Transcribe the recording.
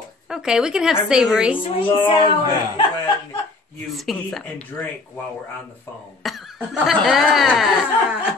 Okay, we can have savory. I really love it when you eat and drink while we're on the phone.